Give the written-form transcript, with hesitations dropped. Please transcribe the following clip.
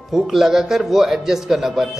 Hook लगाकर वो adjust करना पड़ता।